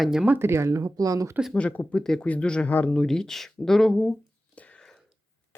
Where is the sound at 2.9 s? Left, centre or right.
Centre.